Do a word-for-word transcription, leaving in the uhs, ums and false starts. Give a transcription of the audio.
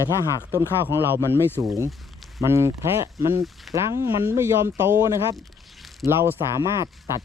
แต่ถ้าหากต้นข้าวของเรามันไม่สูง มันแคระมันลังมันไม่ยอมโตนะครับ เราสามารถตัด